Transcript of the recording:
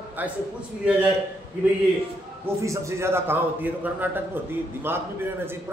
ऐसे पूछ भी लिया जाए कि भाई ये कॉफ़ी सबसे ज़्यादा कहाँ होती है, तो कर्नाटक में होती है। दिमाग में भी रहना चाहिए।